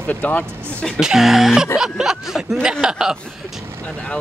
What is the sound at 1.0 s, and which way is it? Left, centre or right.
Speech, centre.